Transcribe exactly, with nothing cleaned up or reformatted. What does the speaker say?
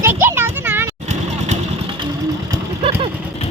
செகண்டாவது நான்.